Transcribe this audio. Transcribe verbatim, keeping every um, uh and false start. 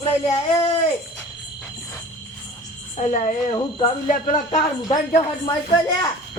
લ્યા એ અલા એ હું કરું લ્યા, પેલા કાર મુઢાને કે હટ મારતો લ્યા.